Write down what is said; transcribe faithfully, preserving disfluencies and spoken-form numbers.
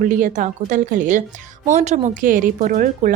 துல்லிய தாக்குதல்களில் மூன்று முக்கிய எரிபொருள்.